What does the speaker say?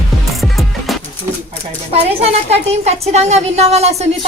పరేషాన్ అక్క టీం ఖచ్చితంగా విన్ అవ్వాలా సునీత.